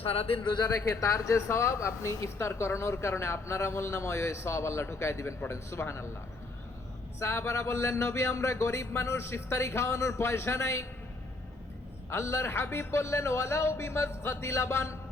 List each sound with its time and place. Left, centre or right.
0.5 s speech: left
7.2 s speech: left
12.1 s speech: left